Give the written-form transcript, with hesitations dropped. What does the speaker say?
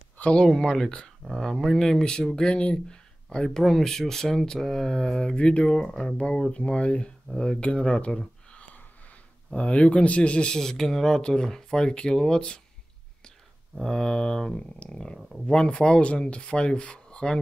Hello Malik, my name is Evgeny. I promise you send a video about my generator. You can see this is generator 5 kilowatts, 1500.